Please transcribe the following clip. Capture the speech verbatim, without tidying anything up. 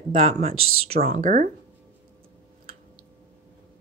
That much stronger.